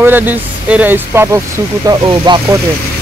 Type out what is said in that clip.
Whether this area is part of Sukuta or Bakoteh.